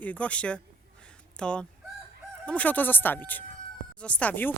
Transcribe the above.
Goście, to no musiał to zostawić. Zostawił.